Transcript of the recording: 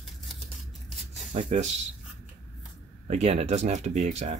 Like this. Again, it doesn't have to be exact.